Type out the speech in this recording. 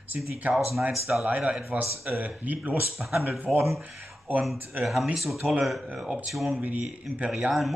Sind die Chaos Knights da leider etwas lieblos behandelt worden und haben nicht so tolle Optionen wie die Imperialen.